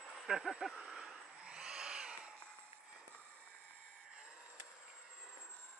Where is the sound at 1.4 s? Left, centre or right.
Centre.